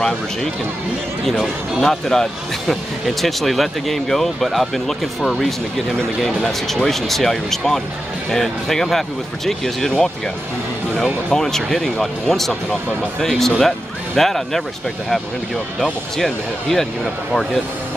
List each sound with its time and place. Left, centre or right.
1.4 s speech: centre
11.2 s speech: centre
15.8 s speech: centre